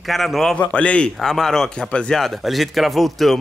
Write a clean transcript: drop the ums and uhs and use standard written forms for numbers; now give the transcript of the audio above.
Cara nova. Olha aí, a Amarok, rapaziada. Olha o jeito que ela voltou,